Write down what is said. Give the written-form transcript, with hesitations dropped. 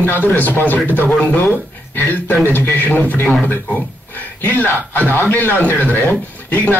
ಆದ್ರೂ ರೆಸ್ಪಾನ್ಸಿಬಿಲಿಟಿ ತಗೊಂಡು health and education free ಮಾಡಬೇಕು. ಇಲ್ಲ, ಅದಾಗ್ಲಿಲ್ಲ ಅಂತ ಹೇಳಿದ್ರೆ ಈಗ.